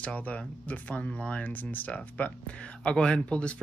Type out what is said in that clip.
All the fun lines and stuff. But I'll go ahead and pull this.